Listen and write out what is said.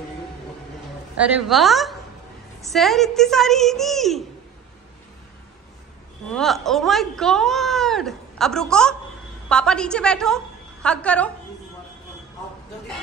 अरे वाह सैर, इतनी सारी ईदी, वाह, ओ my God. अब रुको पापा, नीचे बैठो, हग करो।